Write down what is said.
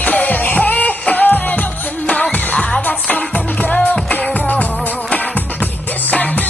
Hey boy, don't you know I got something going on? Yes, I do.